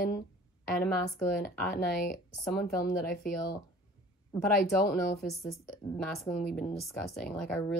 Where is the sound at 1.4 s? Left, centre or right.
Left.